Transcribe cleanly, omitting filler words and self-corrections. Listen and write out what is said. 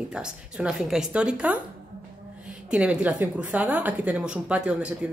Es una finca histórica, tiene ventilación cruzada. Aquí tenemos un patio donde se tiende.